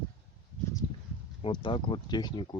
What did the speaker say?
Вот так вот технику.